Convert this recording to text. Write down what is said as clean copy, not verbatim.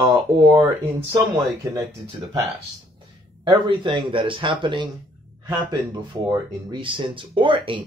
Or in some way connected to the past. Everything that is happening happened before in recent or